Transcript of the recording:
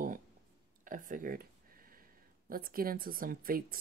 I figured, let's get into some Fate.